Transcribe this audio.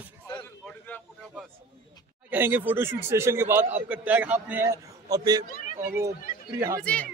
कहेंगे photo shoot session के बाद आपका टैग हाथ में है और फिर वो ट्री हाथ में है।